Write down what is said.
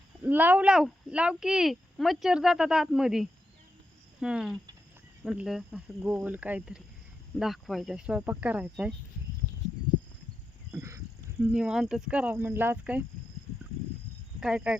लाव लाव लाव की मच्छर जातात आतमध्ये. म्हटलं असं गोल काहीतरी दाखवायचं आहे, स्वयंपाक करायचा आहे, निवांतच करावं म्हटलं. आज काय काय काय.